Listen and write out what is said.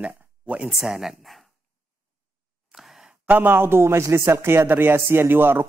وإنسانا. قام عضو مجلس القيادة الرئاسية اللواء.